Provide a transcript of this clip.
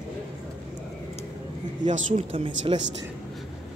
Y azul también, celeste.